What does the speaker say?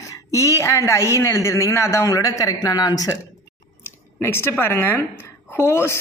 இ and ஐன்னு எழுதிருந்தீங்கன்னா அதான் உங்களோட கரெக்டான ஆன்சர். நெக்ஸ்ட் பாருங்க, ஹூ.